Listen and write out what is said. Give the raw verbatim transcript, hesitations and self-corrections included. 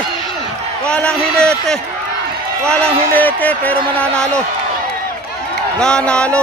Walang hinete. Walang hinete pero mananalo. Nanalo.